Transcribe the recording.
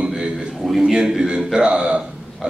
De descubrimiento y de entrada a